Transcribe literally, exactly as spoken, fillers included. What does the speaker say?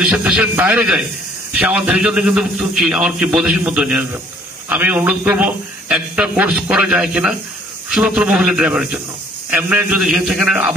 দেশের দেশের বাইরে যায়, সে আমার দেশের জন্য কিন্তু কি আমার কি বৈদেশিক মুদ্রা নিয়ে আসবে। আমি অনুরোধ করবো একটা কোর্স করা যায় কিনা শুধুমাত্র মহিলা ড্রাইভারের জন্য। এমনি যদি সেখানে।